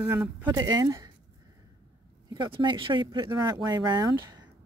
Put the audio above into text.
We're going to put it in. You've got to make sure you put it the right way round.